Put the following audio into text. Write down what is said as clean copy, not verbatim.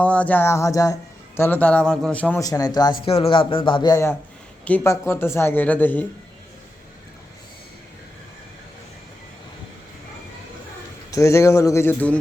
যায় আহা যায়, তাহলে তারা আমার কোনো সমস্যা নাই। তো আজকে হলো আপনার ভাবি আয়া কী পাক করতেছে আগে এটা দেখি। তো এই জায়গায় হলো কিছু।